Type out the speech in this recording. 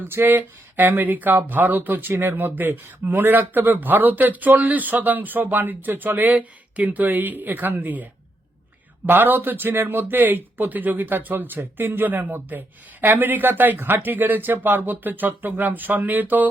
চলছে আমেরিকা, ভারত ও চীনের মধ্যে। মনে রাখতে হবে, ভারতে 40% বাণিজ্য চলে কিন্তু এই এখান দিয়ে। ভারত ও চীনের মধ্যে এই প্রতিযোগিতা চলছে তিনজনের মধ্যে। আমেরিকা তাই ঘাঁটি গেড়েছে পার্বত্য চট্টগ্রাম সন্নিহিত।